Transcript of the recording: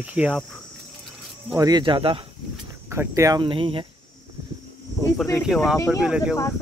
देखिए आप, और ये ज़्यादा खट्टे आम नहीं है। ऊपर देखिए वहाँ पर भी लगे हुए।